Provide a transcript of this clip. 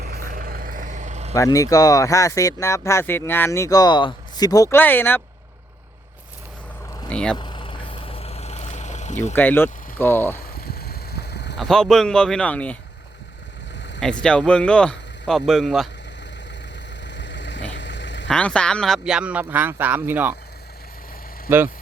วันนี้ก็ถ้าเสร็จนะครับ ถ้าเสร็จงานนี้ก็ 16 ไร่นะครับ นี่ครับ อยู่ใกล้รถก็ พอเบิ่งบ่พี่น้องนี่ ให้เจ้าเบิ่งดู พอเบิ่งบ่ นี่ หางสามนะครับ ย้ำนะครับ หางสามพี่น้อง เบิ่ง